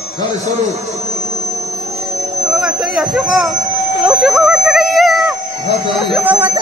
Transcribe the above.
Kaalay, soo dhow. Waa tagaya shiiqo, shiiqo, waa tagaya. Maxaa tahay? Shiiqo, waa.